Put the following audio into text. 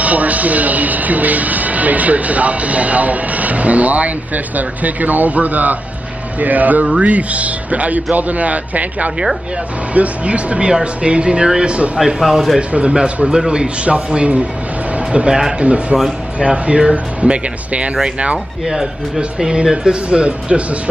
Quarantine it at least 2 weeks, make sure it's in optimal health. And lionfish that are taking over the reefs. Are you building a tank out here? Yeah. This used to be our staging area, so I apologize for the mess. We're literally shuffling the back and the front half here. Making a stand right now? Yeah, we're just painting it. This is just a